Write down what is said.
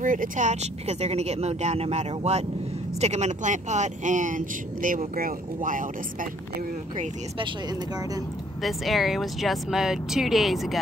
Root attached because they're going to get mowed down no matter what. Stick them in a plant pot and they will grow wild, especially they will go crazy, especially in the garden. This area was just mowed 2 days ago.